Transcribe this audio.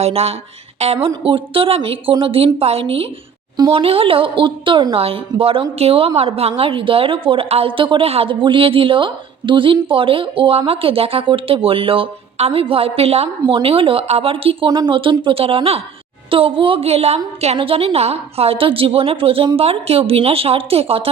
না। এমন উত্তর আমি কোনো দিন পাইনি। মনে হলো উত্তর নয়, বরং কেউ আমার ভাঙা হৃদয়ের ওপর আলতো করে হাত বুলিয়ে দিল। দুদিন পরে ও আমাকে দেখা করতে বলল। আমি ভয় পেলাম, মনে হলো আবার কি কোনো নতুন প্রতারণা। তবুও গেলাম, কেন জানি না, হয়তো জীবনে প্রথমবার কেউ বিনা স্বার্থে কথা।